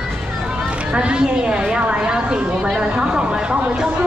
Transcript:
那今天也要来邀请我们的乔总来帮我们叫。